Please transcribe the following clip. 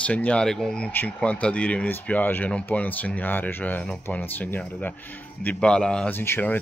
Segnare con 50 tiri, mi dispiace, non puoi non segnare, cioè non puoi non segnare, dai. Dybala sinceramente.